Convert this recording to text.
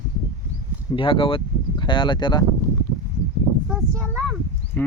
घ्या गवत खायला त्याला. कशाला?